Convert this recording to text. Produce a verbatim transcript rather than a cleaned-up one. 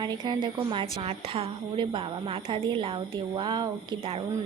আর এখানে দেখো মাছ মাথা, ওরে বাবা, মাথা দিয়ে লাউ দিয়ে, ওয়াও কি দারুণ।